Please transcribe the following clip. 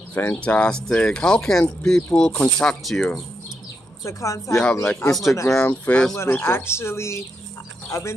Fantastic. How can people contact you? To contact me, You have like Instagram, Facebook. I've been